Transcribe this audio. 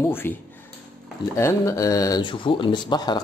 فيه. الآن نشوفوا المصباح.